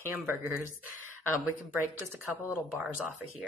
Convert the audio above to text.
Hamburgers. We can break just a couple little bars off of here.